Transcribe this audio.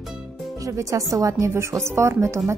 Żeby ciasto ładnie wyszło z formy, to